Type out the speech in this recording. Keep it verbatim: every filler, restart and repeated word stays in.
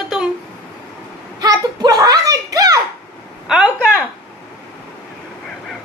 तुम? हाँ तो बुढ़ा गई का? आओ का।